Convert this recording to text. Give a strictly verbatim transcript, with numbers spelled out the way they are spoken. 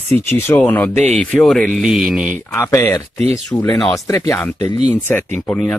Ci sono dei fiorellini aperti sulle nostre piante, gli insetti impollinatori.